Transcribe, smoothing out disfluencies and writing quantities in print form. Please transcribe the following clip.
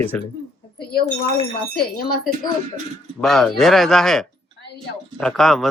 ખીચડી. તો એવું વાળુમાં છે, એમાં છે દૂધ. બસ વેરાય જાહે. આવી આવો. આ કામ.